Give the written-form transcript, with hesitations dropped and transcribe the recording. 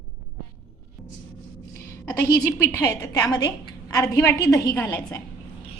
आता ही जी पिठं आहेत त्यामध्ये अर्धी वाटी दही घालायचं आहे.